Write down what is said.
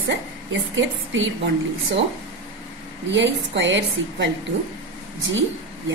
Escape speed only. So Vi square is equal to G.